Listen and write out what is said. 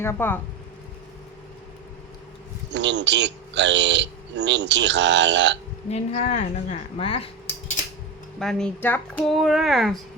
ครับพ่อ เน้นที่ 5ละ เน้น5นะคะมา บานนี้จับคู่ละ